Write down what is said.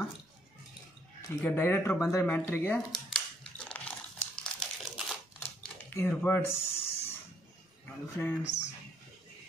ಈಗ ಡೈರೆಕ್ಟ್ರು ಬಂದರೆ ಮ್ಯಾಟ್ರಿಗೆ earbuds friends.